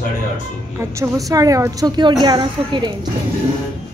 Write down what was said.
850 की। अच्छा, वो 850 की और 1100 की रेंज में है।